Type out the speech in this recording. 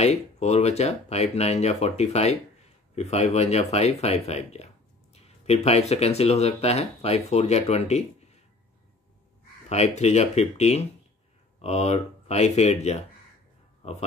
5 4 बचा, 5 9 जा 45, फिर 5 1 जा 5, 5 5 जा, फिर 5 से कैंसिल हो सकता है, 5 4 जा 20, 5 3 जा 15 और 5 8 जा, और।